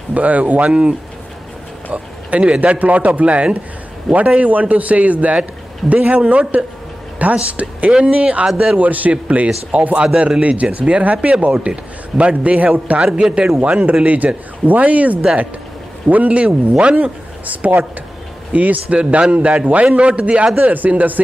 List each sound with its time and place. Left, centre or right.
0.1 s speech: right
4.1 s a man's voice: centre
4.4 s speech: right
7.9 s speech: centre
13.0 s speech: centre
20.5 s speech: right